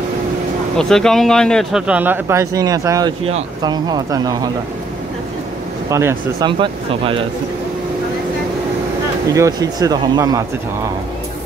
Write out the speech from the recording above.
我是刚刚列车长的111年327号彰化站，彰化站，8点13分，首排的是167次的红斑马自强号。